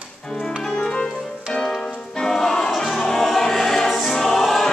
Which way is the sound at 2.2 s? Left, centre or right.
Centre.